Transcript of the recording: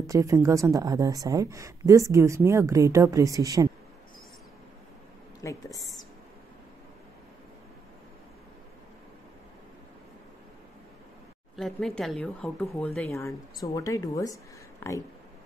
Three fingers on the other side. This gives me a greater precision, like this. Let me tell you how to hold the yarn. So what I do is I